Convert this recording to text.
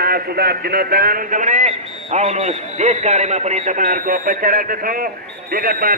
सुझाव दिन चाहनुहुन्छ भने आउनुहोस्, देश कार्यमा पनि तपाईँहरूको अपेक्षा राख्दछौँ। विगतमा।